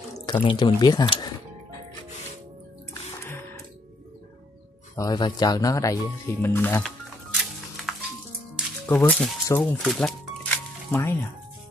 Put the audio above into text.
Comment cho mình biết ha. Rồi và chờ nó đầy thì mình có vớt một số con full black mái nè.